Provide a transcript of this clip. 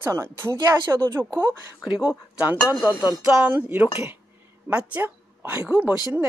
두 개 하셔도 좋고, 그리고 짠짠짠짠짠 이렇게 맞죠? 아이고 멋있네.